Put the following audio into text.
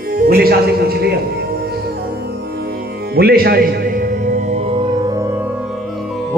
Bulleh Shah से पूछ लिया, बुल्ले शाह जी।